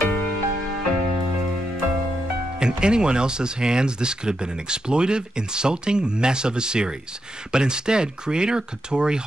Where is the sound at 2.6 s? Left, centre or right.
Right.